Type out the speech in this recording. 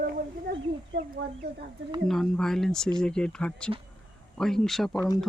Non violence is a great virtue. অহিংসা পরম।